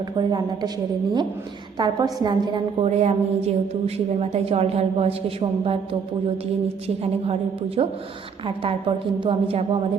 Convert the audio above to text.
করে রান্নাটা সেরে নিয়ে তারপর স্নান টান করে আমি যেহেতু শিবের মাথায় জল ঢালবো আজকে সোমবার, তো পুজো দিয়ে নিচ্ছি এখানে ঘরের পুজো। আর তারপর কিন্তু আমি যাব আমাদের।